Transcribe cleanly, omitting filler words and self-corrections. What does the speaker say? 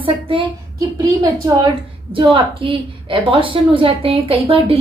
सकते हैं कि प्री मैच्योर्ड जो आपकी एबॉर्शन हो जाते हैं, कई बार।